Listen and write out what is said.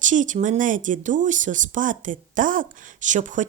Вчіть мене, дідусю, спати так, щоб хоч.